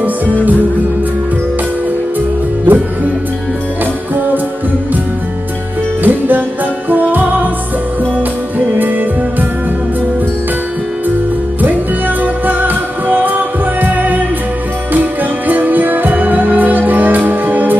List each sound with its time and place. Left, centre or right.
2.7 s music: right
6.0 s music: right
8.7 s music: right
12.2 s music: right